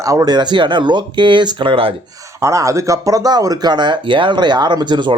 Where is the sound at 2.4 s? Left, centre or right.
Right.